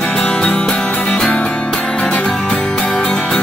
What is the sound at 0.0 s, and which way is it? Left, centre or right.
Music, centre.